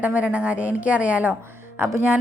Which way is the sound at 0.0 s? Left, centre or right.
Right.